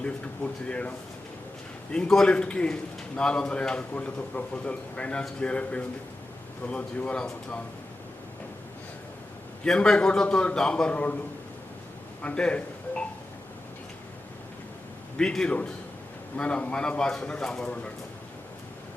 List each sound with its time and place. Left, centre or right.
0.0 s a man's voice: centre
2.2 s a man's voice: centre
9.6 s a man's voice: centre
12.2 s speech: centre
15.2 s a man's voice: centre
16.4 s a man's voice: left